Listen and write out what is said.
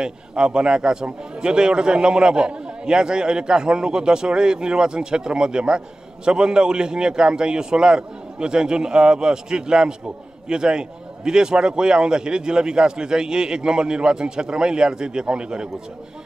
बनाएका छौँ। यो त एउटा चाहिँ नमुना भयो। यहाँ चाहिँ अहिले काठमाडौँको 10वटै निर्वाचन क्षेत्रमध्येमा सबभन्दा उल्लेखनीय काम चाहिँ यो सोलर, यो चाहिँ जुन स्ट्रिट ल्याम्प्सको, यो चाहिँ विदेशबाट कोही आउँदाखेरि जिल्ला विकासले चाहिँ यही 1 नम्बर निर्वाचन क्षेत्रमै ल्याएर चाहिँ देखाउने गरेको छ।